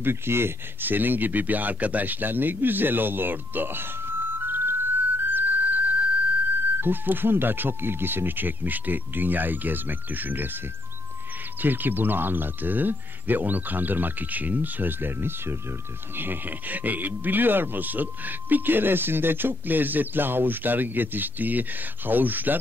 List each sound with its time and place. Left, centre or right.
0.0 s speech: right
11.6 s speech: right